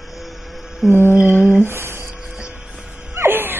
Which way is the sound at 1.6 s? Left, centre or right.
Right.